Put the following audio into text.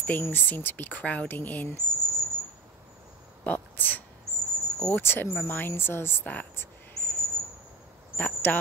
Things seem to be crowding in. But autumn reminds us that that